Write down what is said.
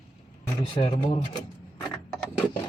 Reservoir.